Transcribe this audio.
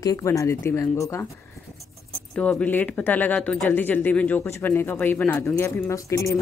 Cake बना देती mango का। तो अभी लेट पता लगा तो जल्दी जल्दी में जो कुछ बनेगा वही बना दूंगी। अभी मैं उसके लिए।